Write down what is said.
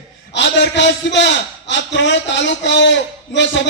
આ દરખાસ્તમાં આ ત્રણ તાલુકાઓનો.